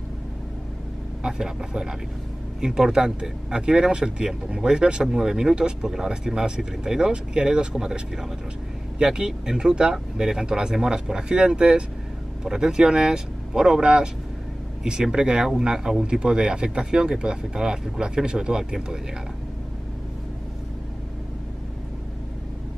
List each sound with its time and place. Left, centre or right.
1.2 s speech: centre